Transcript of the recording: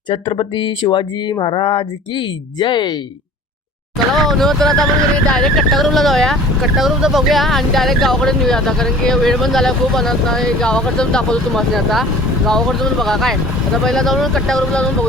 छत्रपती शिवाजी महाराज की जय. चला भाऊ, तर आता आपण डायरेक्ट कट्टा ग्रुपला जाऊया. कट्टा ग्रुपचा बघूया आणि डायरेक्ट गावाकडे नेऊया आता, कारण की वेळ पण झाला खूप. आणि आता गावाकडचं पण दाखवतो तुम्हाला. आता गावाकडचं पण बघा काय. आता पहिला जाऊन कट्टा ग्रुपला जाऊन बघूया.